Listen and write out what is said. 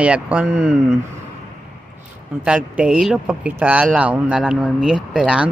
Allá con un tal Taylor, porque estaba la Noemí esperando.